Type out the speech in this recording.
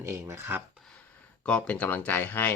เองนะครับ ก็เป็นกำลังใจให้